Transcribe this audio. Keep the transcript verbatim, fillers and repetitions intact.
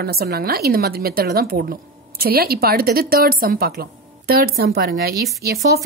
பண்ண சொன்னாங்கன்னா இந்த மாதிரி மெத்தடில் தான் போடணும். சரியா? இப்போ அடுத்தது தேர்ட் சம் பார்க்கலாம். தேர்ட் சம் பாருங்க. If f of